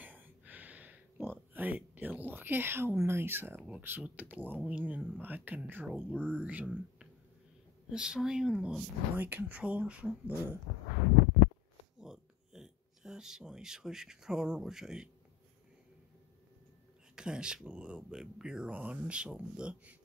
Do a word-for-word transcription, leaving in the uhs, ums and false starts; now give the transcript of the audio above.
Look, I, look at how nice that looks with the glowing and my controllers, and it's not even the, my controller from the, look, it, that's my Switch controller, which I, I kind of spilled a little bit of beer on, so the